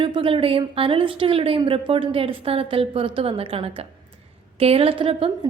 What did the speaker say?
ഗ്രൂപ്പുകളുടെയും അനലിസ്റ്റുകളുടെയും റിപ്പോർട്ടിന്റെ അടിസ്ഥാനത്തിൽ പുറത്തുവന്ന കണക്ക്. കേരളത്തിനൊപ്പം.